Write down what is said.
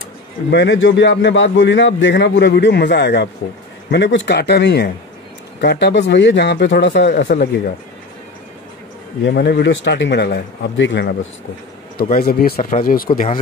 मैंने जो भी आपने बात बोली ना, आप देखना पूरा वीडियो, मज़ा आएगा आपको। मैंने कुछ काटा नहीं है, काटा बस वही है जहाँ पे थोड़ा सा ऐसा लगेगा। ये मैंने वीडियो स्टार्टिंग में डाला है, आप देख लेना बस उसको। तो गाइस अभी सरफराज है, उसको ध्यान से।